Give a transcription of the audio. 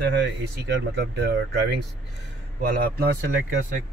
है, एसी का मतलब ड्राइविंग वाला अपना सेलेक्ट कर सकते।